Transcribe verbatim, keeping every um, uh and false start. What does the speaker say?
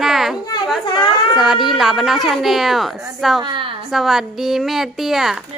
น่ะ สวัสดีหลาบนา Channel สวสวัสดีแม่เตี้ย